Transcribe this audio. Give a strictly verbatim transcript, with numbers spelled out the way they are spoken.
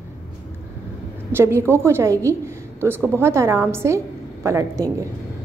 जब ये कुक हो जाएगी तो इसको बहुत आराम से पलट देंगे।